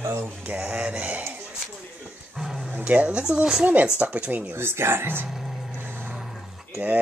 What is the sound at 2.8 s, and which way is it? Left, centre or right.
Speech, right.